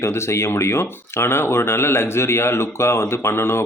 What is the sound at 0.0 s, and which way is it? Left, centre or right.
Speech, left.